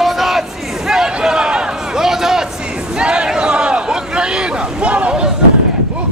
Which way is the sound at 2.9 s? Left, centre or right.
Centre.